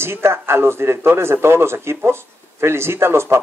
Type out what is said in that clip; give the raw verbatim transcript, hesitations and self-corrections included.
Felicita a los directores de todos los equipos, felicita a los papás.